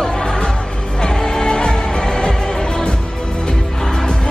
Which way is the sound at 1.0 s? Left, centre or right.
Left.